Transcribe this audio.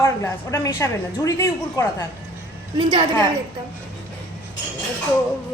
Glass ওটা মেশাবে না, ঝুড়িতেই উপর করা থাক। নিনজা হাতুড়ি আমি দেখতাম। তো।